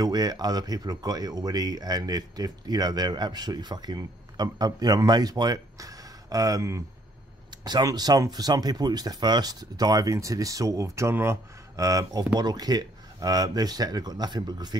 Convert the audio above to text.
Built it. Other people have got it already, and if you know, they're absolutely fucking you know, amazed by it. For some people, it was their first dive into this sort of genre of model kit. They've said they've got nothing but good things.